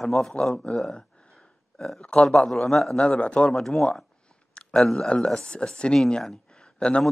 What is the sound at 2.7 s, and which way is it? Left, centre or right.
Speech, centre.